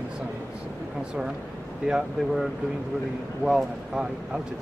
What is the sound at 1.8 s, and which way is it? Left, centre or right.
Speech, centre.